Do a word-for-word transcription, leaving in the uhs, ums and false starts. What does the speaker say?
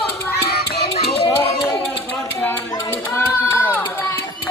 बाहर से आ रहे हैं, वो साइड पे खड़ा हो।